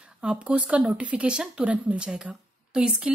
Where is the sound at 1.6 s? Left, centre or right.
Right.